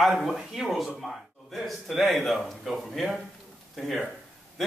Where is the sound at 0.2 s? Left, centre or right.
Centre.